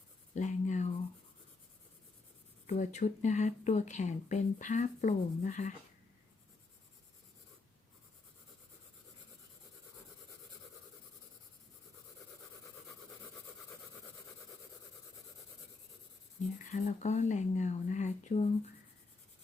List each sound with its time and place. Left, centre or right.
0.3 s speech: left
2.6 s speech: left
16.6 s speech: left